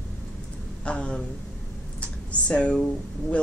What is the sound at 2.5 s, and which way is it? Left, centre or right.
Speech, centre.